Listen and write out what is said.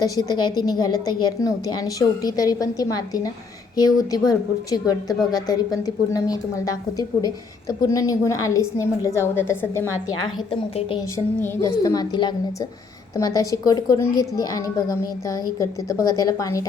तशी तर काय ती निघायला तयार नव्हती आणि शेवटी तरी पण ती माती ना हे होती भरपूर चिकट. तर बघा तरी पण ती पूर्ण मी तुम्हाला दाखवते पुढे, तर पूर्ण निघून आलीच नाही. म्हटलं जाऊ दे आता सध्या माती आहे तर मग काही टेन्शन नाही आहे जास्त माती लागण्याचं. तर मग आता अशी कट करून घेतली आणि बघा मी आता हे करते. तर बघा त्याला पाणी.